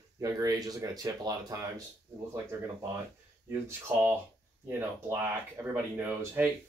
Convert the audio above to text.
Younger ages are going to tip a lot of times. They look like they're going to bunt. You just call, black. Everybody knows, hey,